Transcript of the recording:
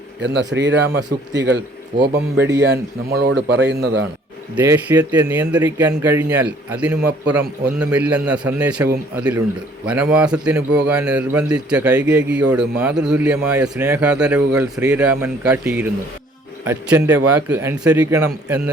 എന്ന ശ്രീരാമ സൂക്തികൾ കോപം വെടിയാൻ നമ്മളോട് പറയുന്നതാണ്. ദേഷ്യത്തെ നിയന്ത്രിക്കാൻ കഴിഞ്ഞാൽ അതിനുമപ്പുറം ഒന്നുമില്ലെന്ന സന്ദേശവും അതിലുണ്ട്. വനവാസത്തിനു പോകാൻ നിർബന്ധിച്ച കൈകേയിയോട് മാതൃതുല്യമായ സ്നേഹാദരവുകൾ ശ്രീരാമൻ കാട്ടിയിരുന്നു. അച്ഛന്റെ വാക്ക് അനുസരിക്കണം എന്ന്.